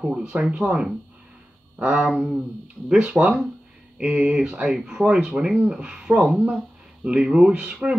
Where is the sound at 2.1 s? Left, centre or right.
Centre.